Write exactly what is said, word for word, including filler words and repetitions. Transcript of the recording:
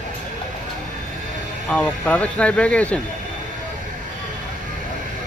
ఒక ప్రదక్షిణ అయిపోయాక వేసేయండి.